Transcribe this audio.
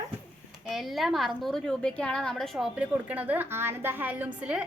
എല്ലാം 600 രൂപയ്ക്കാണ് നമ്മുടെ ഷോപ്പിൽ കൊടുക്കുന്നത്, ആനന്ദ ഹാൻഡ്ലൂംസിൽ.